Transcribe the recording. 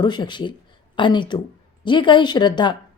शकशील आणि तू जी काही श्रद्धा.